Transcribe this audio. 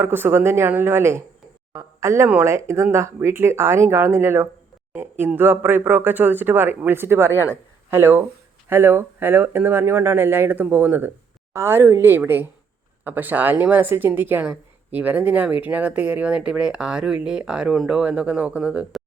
അവർക്ക് സുഖം തന്നെയാണല്ലോ അല്ലേ? അല്ല മോളെ, ഇതെന്താ വീട്ടിൽ ആരെയും കാണുന്നില്ലല്ലോ? ഇന്ദു അപ്പുറം ഇപ്പുറം ഒക്കെ ചോദിച്ചിട്ട് വിളിച്ചിട്ട് പറയാണ്, hello hello hello എന്ന് പറഞ്ഞുകൊണ്ടാണ് എല്ലായിടത്തും പോകുന്നത്. ആരും ഇല്ലേ ഇവിടെ? അപ്പോൾ ശാലിനി മനസ്സിൽ ചിന്തിക്കുകയാണ്, ഇവരെന്തിനാ വീട്ടിനകത്ത് കയറി വന്നിട്ട് ഇവിടെ ആരും ഇല്ലേ ആരും ഉണ്ടോ എന്നൊക്കെ നോക്കുന്നത്.